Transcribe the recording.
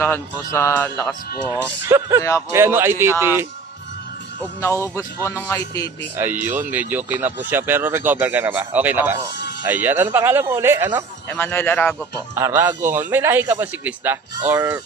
Po sa lakas po ako. Kaya po, Kaya ano ITT? Naubos po nung ITT. Ayun, medyo kinapos siya. Pero recover ka na ba? Okay na ba? Opo. Ayan. Ano pangalan mo uli? Ano? Emmanuel Arago po. Arago. May lahi ka ba siklista? Or